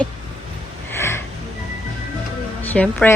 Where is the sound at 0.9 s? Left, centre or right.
Centre.